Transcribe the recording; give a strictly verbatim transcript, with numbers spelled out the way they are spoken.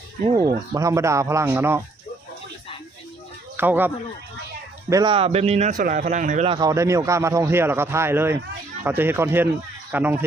โอ้บ่ธรรมดาฝรั่งอะเนาะ เขากับ เวลาแบบนี้นะส่วนหลายฝรั่งในเวลาเขาได้มีโอกาสมาท่องเที่ยวแล้วก็ถ่ายเลย เขาจะเฮ็ดคอนเทนต์การท่องเที่ยว